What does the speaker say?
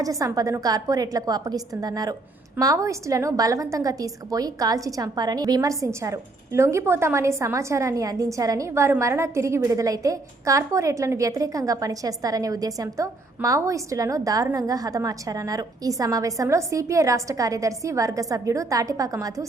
సంపదను కార్పొరేట్లకు అప్పగిస్తుందన్నారు. మావోయిస్టులను బలవంతంగా తీసుకుపోయి కాల్చి చంపారని విమర్శించారు. లొంగిపోతామనే సమాచారాన్ని అందించారని, వారు మరలా తిరిగి విడుదలైతే కార్పొరేట్లను వ్యతిరేకంగా పనిచేస్తారనే ఉద్దేశంతో మావోయిస్టులను దారుణంగా హతమార్చారన్నారు. ఈ సమావేశంలో సిపిఐ రాష్ట్ర కార్యదర్శి వర్గ సభ్యుడు తాటిపాక మధు,